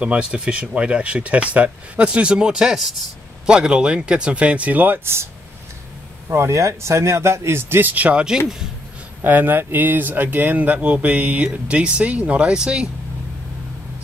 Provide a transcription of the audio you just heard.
The most efficient way to actually test that. Let's do some more tests. Plug it all in, get some fancy lights. Rightio, so now that is discharging, and that is, again, that will be DC, not AC.